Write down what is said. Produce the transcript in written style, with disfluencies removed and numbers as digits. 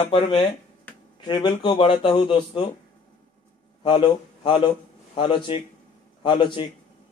यहाँ पर मैं ट्रिबल को बढ़ाता हूँ दोस्तों। Hello hello hello check, hello check.